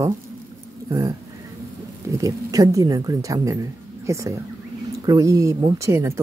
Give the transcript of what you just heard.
이렇게 견디는 그런 장면을 했어요. 그리고 이 몸체에는 또